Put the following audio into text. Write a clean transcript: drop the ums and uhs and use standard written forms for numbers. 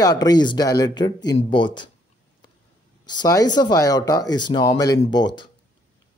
Artery is dilated in both. Size of aorta is normal in both.